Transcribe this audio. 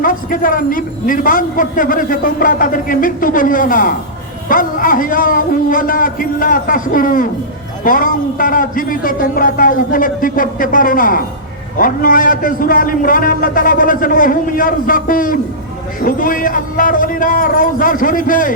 নফসকে যারা নির্মাণ করতে পেরেছে, তোমরা তাদেরকে মৃত্যু বলিও না। বাল আহইয়াউ ওয়ালাকিন লা তাশউরুন, বরং তারা জীবিত, তোমরা তা উপলব্ধি করতে পারো না। অন্য আয়াতে সূরা আল ইমরানে আল্লাহ তাআলা বলেছেন, ওহুম ইয়ারযাকুন, শুধুই আল্লাহর ওলিরা রওজা শরীফে।